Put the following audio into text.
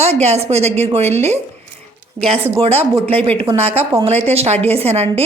Gas పొయ్యి దగ్గరికి కూడా వెళ్ళి గ్యాస్ కూడా బొట్లు అయి పెట్టుకున్నాక పొంగలైతే స్టార్ట్ చేశానండి.